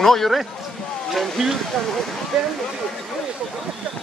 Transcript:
Hon har ju rätt. Men hur kan hon? Vem vet?